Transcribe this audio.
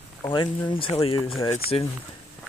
All I can tell you is that it's in.